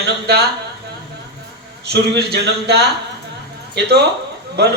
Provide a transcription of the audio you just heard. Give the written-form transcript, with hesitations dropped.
જન્મતા, સુરવીર જન્મતા, એ તો બનવું.